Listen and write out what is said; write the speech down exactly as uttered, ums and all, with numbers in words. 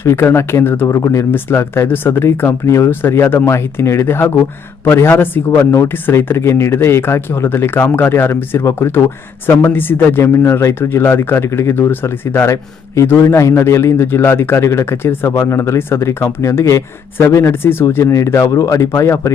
ಸ್ವೀಕರಣಾ ಕೇಂದ್ರದವರೆಗೂ ನಿರ್ಮಿಸಲಾಗ್ತಾ ಇದ್ದು, ಸದರಿ ಕಂಪನಿಯವರು ಸರಿಯಾದ ಮಾಹಿತಿ ನೀಡದೆ ಹಾಗೂ ಪರಿಹಾರ ಸಿಗುವ ನೋಟಿಸ್ ರೈತರಿಗೆ ನೀಡದೆ ಏಕಾಏಕಿ ಹೊಲದಲ್ಲಿ ಕಾಮಗಾರಿ ಆರಂಭಿಸಿರುವ ಕುರಿತು ಸಂಬಂಧಿಸಿದ ಜಮೀನಿನ ರೈತರು ಜಿಲ್ಲಾಧಿಕಾರಿಗಳಿಗೆ ದೂರು ಸಲ್ಲಿಸಿದ್ದಾರೆ. ಈ ದೂರಿನ ಹಿನ್ನೆಲೆಯಲ್ಲಿ ಇಂದು ಜಿಲ್ಲಾಧಿಕಾರಿಗಳ ಕಚೇರಿ ಸಭಾಂಗಣದಲ್ಲಿ ಸದರಿ ಕಂಪನಿಯೊಂದಿಗೆ ಸಭೆ ನಡೆಸಿ ಸೂಚನೆ ನೀಡಿದ ಅವರು, ಅಡಿಪಾಯ.